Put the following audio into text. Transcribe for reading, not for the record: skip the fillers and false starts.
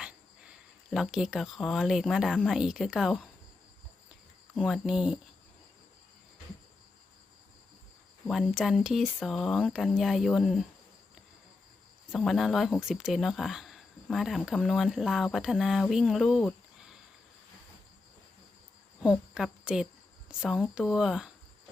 ล็อกกี้ก็ขอเลขมาดามมาอีกคือเก่า งวดนี้ วันจันทร์ที่ 2 กันยายน 2567 เนาะค่ะ มาดามคำนวณลาวพัฒนาวิ่งรูด 6 กับ 7 2 ตัว